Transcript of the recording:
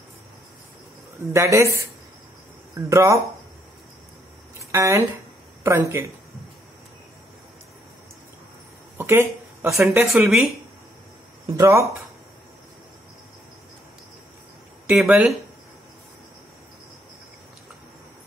That is drop and truncate. Okay, a syntax will be drop table.